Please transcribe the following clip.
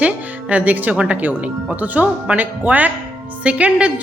দেখছে ওখানটা কেউ নেই, অথচ মানে কয়েক সেকেন্ডের।